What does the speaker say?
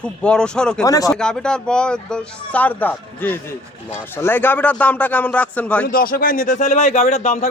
খুব বড় সড়ো কিন্তু গাভীটার বয়স 4 দাঁত। জি জি। মাশাআল্লাহ। এই গাভীটার দামটা কেমন রাখছেন ভাই? দর্শক ভাই নিতে চাইলে ভাই গাভীটার দাম থাকবে।